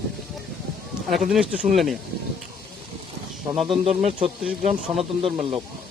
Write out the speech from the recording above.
আর একটা জিনিস তো শুনলেনই, সনাতন ধর্মের 36 গ্রাম সনাতন ধর্মের লোক।